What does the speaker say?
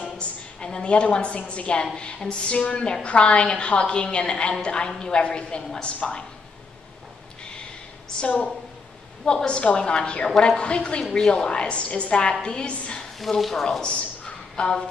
And then the other one sings again. And soon they're crying and hugging, and I knew everything was fine. So what was going on here? What I quickly realized is that these little girls of